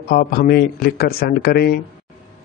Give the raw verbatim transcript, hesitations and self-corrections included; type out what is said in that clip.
आप हमें लिखकर सेंड करें।